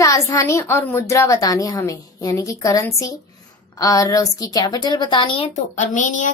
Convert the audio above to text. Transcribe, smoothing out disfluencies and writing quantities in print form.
राजधानी और मुद्रा बतानी है हमें, यानी कि करेंसी और उसकी कैपिटल बतानी है। तो अर्मेनिया